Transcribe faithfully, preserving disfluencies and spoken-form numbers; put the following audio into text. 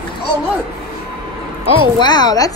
Oh, look. Oh, wow. That's